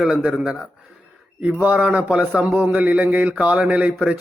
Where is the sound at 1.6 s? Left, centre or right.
Right.